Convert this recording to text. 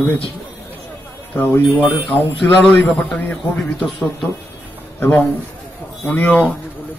ভেবেছি। তা ওই ওয়ার্ডের কাউন্সিলরও এই ব্যাপারটা নিয়ে খুবই বীতশ্রদ্ধ এবং উনিও।